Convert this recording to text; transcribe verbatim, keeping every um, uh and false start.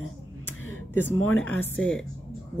This morning I sat.